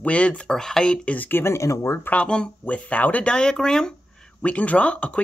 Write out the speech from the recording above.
Width or height is given in a word problem without a diagram, we can draw a quick